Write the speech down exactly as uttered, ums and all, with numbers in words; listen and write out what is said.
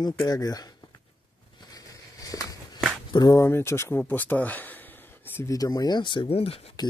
Não pega. Provavelmente acho que eu vou postar esse vídeo amanhã, segunda, porque